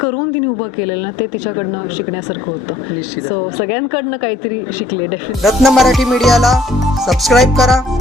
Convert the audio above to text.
करून तिने उभं केलेलं ना, ते तिच्याकडनं शिकण्यासारखं होतं. सो सगळ्यांकडनं काहीतरी शिकले डेफिनेटली. रत्न मराठी मीडियाला सबस्क्राईब करा.